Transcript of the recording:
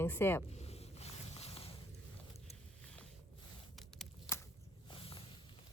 แซ่บ